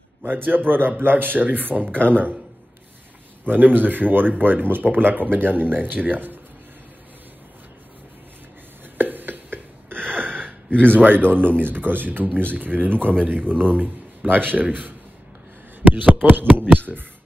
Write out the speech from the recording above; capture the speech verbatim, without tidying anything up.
My dear brother Black Sherif from Ghana. My name is Efi Warri Boy, the most popular comedian in Nigeria. The reason why you don't know me is because you do music. If you do comedy, you go know me. Black Sherif. You supposed to know me, sef.